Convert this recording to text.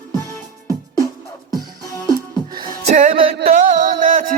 제발 떠나지.